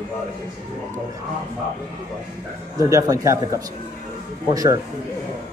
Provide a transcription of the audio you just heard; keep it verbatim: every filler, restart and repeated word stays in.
They're definitely cab pickups, for sure.